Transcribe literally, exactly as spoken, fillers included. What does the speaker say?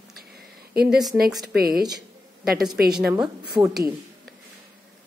In this next page, that is page number fourteen.